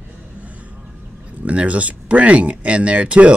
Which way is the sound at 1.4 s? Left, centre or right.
Right.